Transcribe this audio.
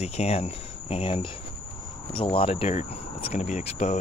He can, and there's a lot of dirt that's going to be exposed.